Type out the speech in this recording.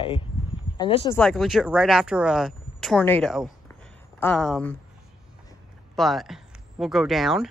And this is like legit right after a tornado. But we'll go down.